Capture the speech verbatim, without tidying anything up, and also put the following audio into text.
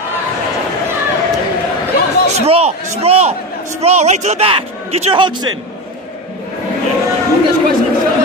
Sprawl, sprawl, sprawl, right to the back. Get your hooks in.